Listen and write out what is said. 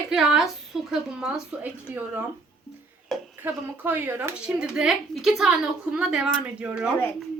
Tekrar su kabıma su ekliyorum. Kabımı koyuyorum. Şimdi de iki tane okumla devam ediyorum. Evet.